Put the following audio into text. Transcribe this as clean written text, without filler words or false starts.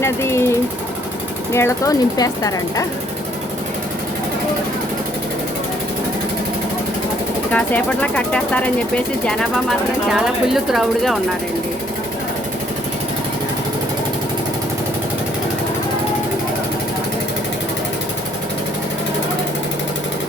నది నీళ్లతో నింపేస్తారంట. కాసేపట్లో కట్టేస్తారని చెప్పేసి జనాభా మాత్రం చాలా ఫుల్ క్రౌడ్గా ఉన్నారండి.